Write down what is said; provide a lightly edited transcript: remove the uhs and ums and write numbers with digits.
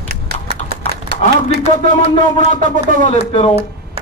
आप दिक्कत मानते हो, अपना आता पता सा लेते रहो।